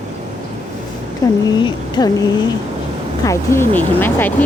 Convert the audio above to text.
แถวนี้ขายที่นี่เห็นไหมขายที่